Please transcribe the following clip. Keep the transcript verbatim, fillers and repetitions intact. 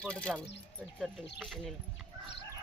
போட்டுக்கலாங்க. எடுத்துட்டுங்க எண்ணெயில்.